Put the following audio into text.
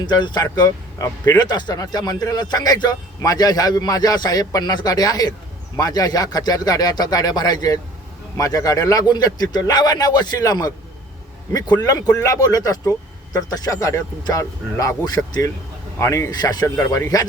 सारखं फिरत असताना त्या मंत्र्याला सांगायचं, माझ्या साहेब 50 गाड्या आहेत, माझ्या ह्या खात्यात गाड्या, आता गाड्या भरायच्या आहेत, माझ्या गाड्या लागून देत तिथं लावा ना वशीला. मग मी खुल्लम खुल्ला बोलत असतो, तर तशा गाड्या तुमच्या लागू शकतील आणि शासन दरबारी ह्या.